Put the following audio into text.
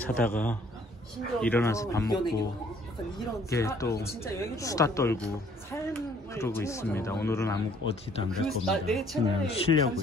자다가 일어나서 밥 먹고 이렇게 또 수다 떨고 그러고 있습니다. 오늘은 아무 어디도 안 갈 겁니다. 그냥 쉬려고요.